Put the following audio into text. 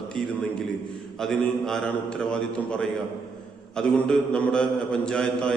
നടത്തിയിരുന്നെങ്കിൽ അതിന് ആരാണ് ഉത്തരവാദിത്വം പറയുക? അതുകൊണ്ട് നമ്മുടെ പഞ്ചായത്തായ.